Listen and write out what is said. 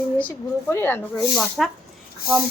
নিয়ে এসে গুঁড়ো করে রান্না করি। মশলা কম।